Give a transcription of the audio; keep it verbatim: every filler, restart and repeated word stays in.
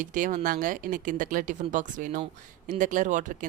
சொல்லிக்கிட்டே வந்தாங்க, எனக்கு இந்த colour tiffin box வேணும், இந்த colour water can.